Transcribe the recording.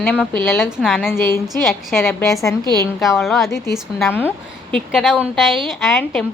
మా పిల్లలకు స్నానం చేయించి అక్షరాభ్యాసానికి ఏం కావాలో అది తీసుకున్నాము. ఇక్కడ ఉంటాయి అండ్.